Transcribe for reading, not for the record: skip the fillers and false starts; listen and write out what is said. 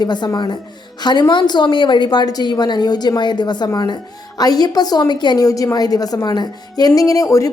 ദിവസമാണ്. ഹനുമാൻ സ്വാമിയെ വഴിപാട് ചെയ്യുവാൻ അനുയോജ്യമായ ദിവസമാണ്. അയ്യപ്പ സ്വാമിക്ക് അനുയോജ്യമായ ദിവസമാണ് എന്നിങ്ങനെ.